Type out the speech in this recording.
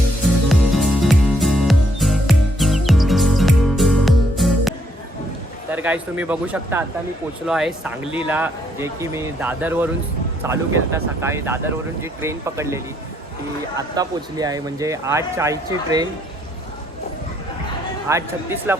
तर गाईज, तुम्ही बघू शकता, आता मी पोचलो आहे सांगलीला, जे की मी दादरवरून चालू केलं होता सकाळी. दादरवरून जी ट्रेन पकडलेली ती आत्ता पोचली आहे, म्हणजे 8:40ची ट्रेन 8:36ला.